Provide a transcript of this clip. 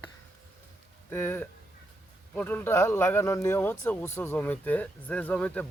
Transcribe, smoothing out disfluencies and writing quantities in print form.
তে পটলটা লাগানোর নিয়ম হচ্ছে উঁচু জমিতে, যে জমিতে।